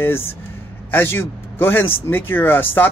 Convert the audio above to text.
Is as you go ahead and make your stop.